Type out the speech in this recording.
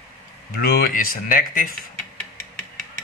Blue is negative.